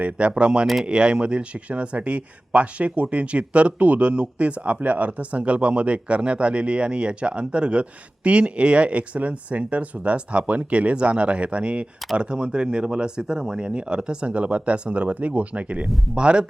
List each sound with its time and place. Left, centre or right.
0.0 s a man's voice: right